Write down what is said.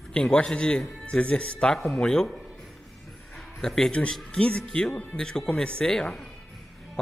Quem gosta de se exercitar como eu, já perdi uns 15 quilos desde que eu comecei, ó.